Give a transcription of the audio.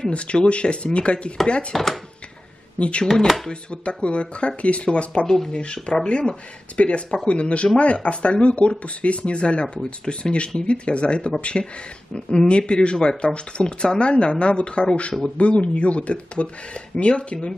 Началось счастье. Никаких пятен, ничего нет. То есть вот такой лайфхак, если у вас подобнейшие проблемы. Теперь я спокойно нажимаю, остальной корпус весь не заляпывается. То есть внешний вид я за это вообще не переживаю, потому что функционально она вот хорошая. Вот был у нее вот этот вот мелкий, но